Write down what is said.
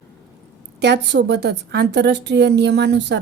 त्याचसोबतच आंतरराष्ट्रीय नियमानुसार.